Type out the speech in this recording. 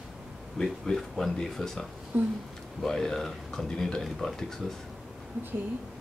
Wait one day first. While I continue the antibiotics first. Okay.